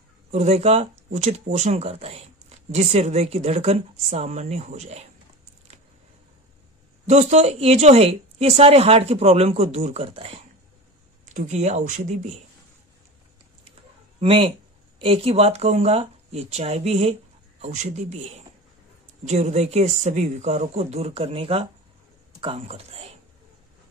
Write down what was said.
हृदय का उचित पोषण करता है, जिससे हृदय की धड़कन सामान्य हो जाए। दोस्तों, ये जो है ये सारे हार्ट की प्रॉब्लम को दूर करता है, क्योंकि ये औषधि भी है। मैं एक ही बात कहूंगा, ये चाय भी है, औषधि भी है, जो हृदय के सभी विकारों को दूर करने का काम करता है।